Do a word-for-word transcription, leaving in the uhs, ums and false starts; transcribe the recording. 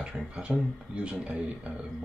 Lettering pattern using a, uh,